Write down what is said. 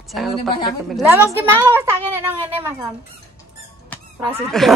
Jangan lupa klik komen. Lah wong ki mang wis tak kene nang ngene, Mas Am. Presiden.